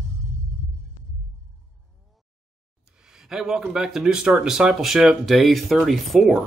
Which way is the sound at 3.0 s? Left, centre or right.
Centre.